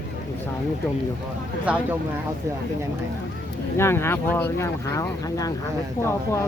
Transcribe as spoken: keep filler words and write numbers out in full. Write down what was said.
ลูกสาวนี่จมอยู่ ลูกสาวจมมาเอาเสื้อเป็นยังไง ย่างหาพอย่างหาหาย่างหาพ่อพ่อ.